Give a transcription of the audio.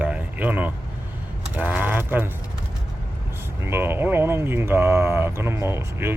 이거는 약간 뭐 올라오는 긴가, 그는 뭐.